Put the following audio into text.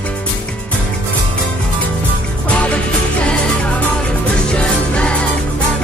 For the content of the Christian man.